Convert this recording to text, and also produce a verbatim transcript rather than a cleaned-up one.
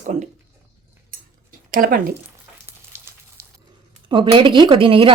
కలపండి. ఒక ప్లేట్కి కొద్ది నెయ్యి.